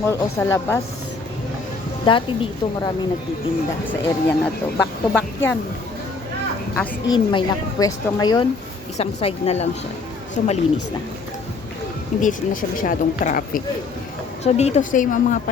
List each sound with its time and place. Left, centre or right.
0.1 s speech: centre
2.0 s a woman's voice: left
3.8 s speech: centre
6.7 s speech: centre
9.0 s a woman's voice: left
12.2 s speech: left